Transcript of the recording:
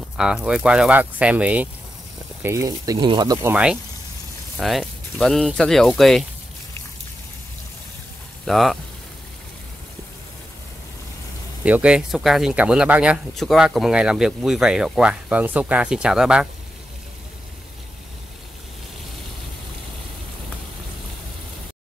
Quay qua cho bác xem mấy cái tình hình hoạt động của máy. Đấy, vẫn rất là ok. Đó. Thì ok, Shopcar xin cảm ơn các bác nhá. Chúc các bác có một ngày làm việc vui vẻ, hiệu quả. Vâng, Shopcar xin chào các bác.